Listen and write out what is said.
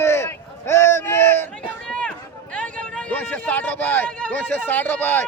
हे मिलिंद. 260 रुपये, 260 रुपये.